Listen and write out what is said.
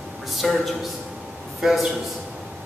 Researchers, professors.